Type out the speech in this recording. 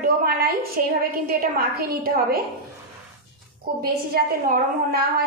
Do বানাই সেইভাবে কিন্তু এটা মাখিয়ে নিতে হবে, খুব বেশি যাতে নরম না হয়।